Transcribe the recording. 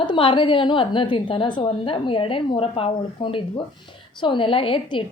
ಮತ್ತು ಮಾರನೇ ದಿನವೂ ಅದನ್ನ ತಿಂತಾನೆ. ಸೊ ಒಂದು ಎರಡೇ ಮೂರು ಪಾವು ಉಳ್ಕೊಂಡಿದ್ವು. ಸೊ ಅವನ್ನೆಲ್ಲ ಎತ್ತಿಟ್ಟು.